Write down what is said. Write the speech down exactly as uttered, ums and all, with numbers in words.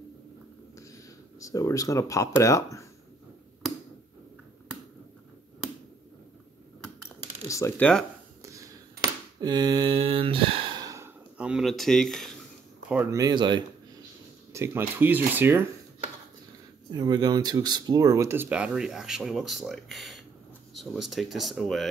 So we're just gonna pop it out, just like that. And I'm gonna take, pardon me as I take my tweezers here, and we're going to explore what this battery actually looks like. So let's take this away.